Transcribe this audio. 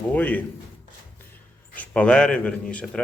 Бої, шпалери, верніше, треба.